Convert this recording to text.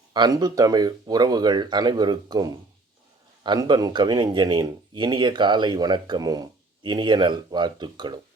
அன்பு தமிழ் உறவுகள் அனைவருக்கும் அன்பன் கவிநெஞ்சனின் இனிய காலை வணக்கமும் இனிய நல் வாழ்த்துக்களும்.